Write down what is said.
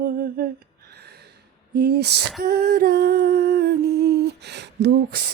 이 사랑이.